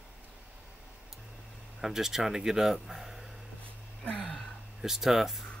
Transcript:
I'm just trying to get up. It's tough.